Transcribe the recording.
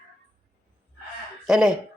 এনে।